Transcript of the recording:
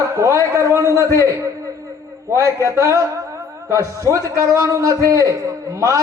કોઈ કરવાનું નથી, કોઈ કહેતા કશું જ કરવાનું નથી.